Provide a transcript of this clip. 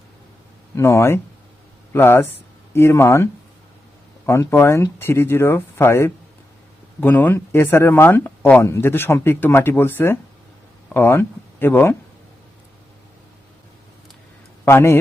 9 plus ইর মান 1.305 গুণন এসআর এর মান 1, যেহেতু সম্পৃক্ত মাটি বলছে 1, এবং পানির।